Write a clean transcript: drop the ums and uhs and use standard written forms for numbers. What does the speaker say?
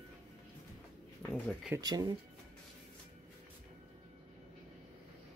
There's a kitchen.